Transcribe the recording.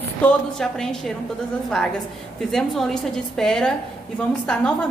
Todos já preencheram todas as vagas. Fizemos uma lista de espera e vamos estar novamente.